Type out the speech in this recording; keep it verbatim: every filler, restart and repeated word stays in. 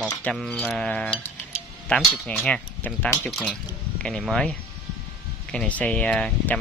Một trăm tám mươi ngàn ha, một trăm tám mươi ngàn. Cây này mới, cây này size.